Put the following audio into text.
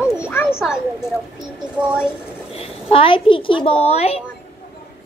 I saw you, little pinky boy. Hi, Peaky boy.